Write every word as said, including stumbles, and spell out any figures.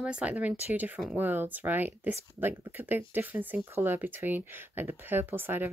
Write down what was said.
Almost like they're in two different worlds, right? This, like, look at the difference in colour between like the purple side over.